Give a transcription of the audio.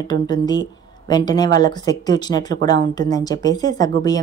ఉంటుంది, వెంటనే వాళ్ళకు శక్తి వచ్చినట్లు కూడా ఉంటుందని చెప్పేసి సగ్గుబియ్యం.